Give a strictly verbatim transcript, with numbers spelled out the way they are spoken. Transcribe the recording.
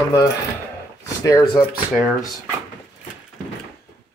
On the stairs upstairs.